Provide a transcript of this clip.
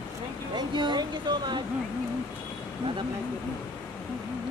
Thank you. Thank you so much.